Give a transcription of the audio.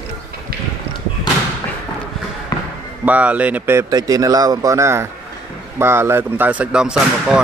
បាទលេងនៅពេលបន្តិចទៀតនៅឡើយបងប្អូនណាបាទឥឡូវកម្ដៅសាច់ដុំសិនបងប្អូន។